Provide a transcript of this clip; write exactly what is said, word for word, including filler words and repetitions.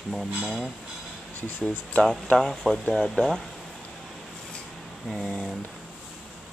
Mama. She says tata for dada. And.